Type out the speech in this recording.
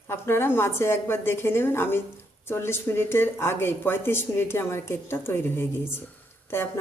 আপনারা মাঝে একবার দেখে নেবেন, আমি 40 মিনিটের আগেই 35 মিনিটে আমার কেকটা তৈরি হয়ে গিয়েছে। তাই আপনারা।